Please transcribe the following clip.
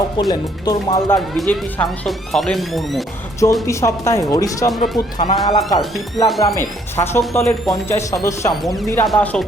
করলেন উত্তর মালদার বিজেপি সাংসদ খগেন মুর্মু। চলতি সপ্তাহে হরিশ্চন্দ্রপুর থানা এলাকার পিপলা গ্রামের শাসক দলের পঞ্চায়েত সদস্যা মন্দিরা দাস ও